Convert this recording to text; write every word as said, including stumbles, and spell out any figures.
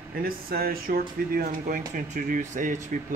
In this uh, short video, I'm going to introduce A H P.